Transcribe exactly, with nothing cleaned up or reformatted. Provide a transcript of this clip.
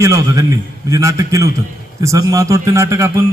केलं होतं त्यांनी, म्हणजे नाटक केलं होतं ते. सर, मला वाटतं नाटक आपण.